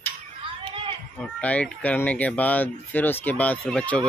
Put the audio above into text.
और टाइट करने के बाद फिर उसके बाद फिर बच्चों को।